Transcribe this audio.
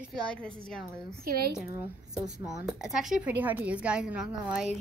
I feel like this is gonna lose. Okay, in general, so small. It's actually pretty hard to use, guys. I'm not gonna lie.